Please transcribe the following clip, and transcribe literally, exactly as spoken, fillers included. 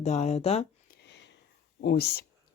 Да? Ось.